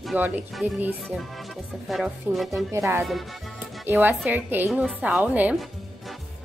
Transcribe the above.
E olha que delícia essa farofinha temperada. Eu acertei no sal, né?